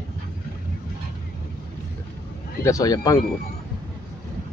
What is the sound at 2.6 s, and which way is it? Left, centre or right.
Speech, centre.